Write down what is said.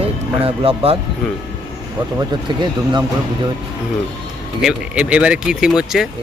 মানে গোলাপবাগ। গত বছর থেকে ধুমধাম করে পুজো হচ্ছে। এবারে কি থিম হচ্ছে?